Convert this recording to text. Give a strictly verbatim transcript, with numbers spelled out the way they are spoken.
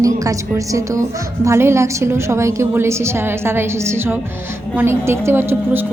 কাজ করছে, তো ভালোই লাগছিলো। সবাইকে বলেছে, তারা এসেছে সব। অনেক দেখতে পাচ্ছ পুরো।